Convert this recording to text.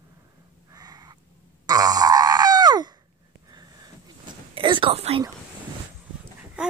Ah! Let's go find him.